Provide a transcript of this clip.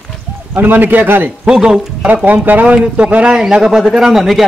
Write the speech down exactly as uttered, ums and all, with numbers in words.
અને મને કે ખાલી હું કહું, તારે કોમ કરાવે ને તો કરાય, નકર પછી કરાવ, મને કે.